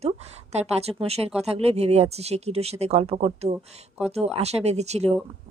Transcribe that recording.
তার পাচক মশাইয়ের কথাগুলোই ভেবে যাচ্ছে। সে কিডোর সাথে গল্প করতো, কত আশা বেঁধেছিল।